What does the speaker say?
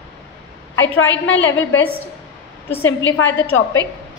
I tried my level best to simplify the topic.